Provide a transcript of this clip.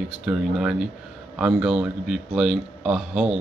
3090. I'm going to be playing a whole